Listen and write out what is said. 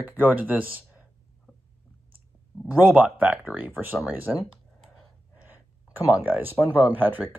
Go to this robot factory for some reason. Come on, guys. SpongeBob and Patrick.